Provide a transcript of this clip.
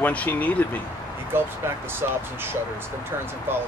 When she needed me. He gulps back the sobs and shudders, then turns and follows.